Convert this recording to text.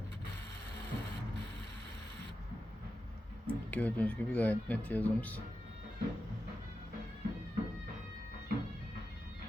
Gördüğünüz gibi gayet net yazımız.